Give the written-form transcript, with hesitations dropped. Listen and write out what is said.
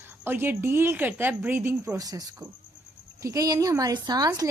और ये डील करता है ब्रीदिंग प्रोसेस को, ठीक है, यानी हमारे सांस।